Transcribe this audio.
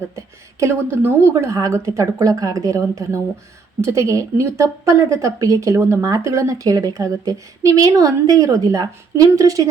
ಕೆಲವೊಂದು ನೋವುಗಳು ಆಗುತ್ತೆ, ತಡ್ಕೊಳಕ್ಕಾಗದೇ ಇರುವಂಥ ನೋವು. ಜೊತೆಗೆ ನೀವು ತಪ್ಪಲ್ಲದ ತಪ್ಪಿಗೆ ಕೆಲವೊಂದು ಮಾತುಗಳನ್ನು ಕೇಳಬೇಕಾಗುತ್ತೆ. ನೀವೇನು ಅಂದೇ ಇರೋದಿಲ್ಲ, ನಿಮ್ಮ ದೃಷ್ಟಿಯಿಂದ.